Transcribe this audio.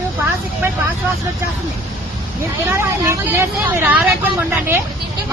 పాసిపోయి pass వాసన వచ్చేస్తుంది. మీరు తినాలి, మీరు తినేసి మీరు ఆరోగ్యంగా ఉండండి.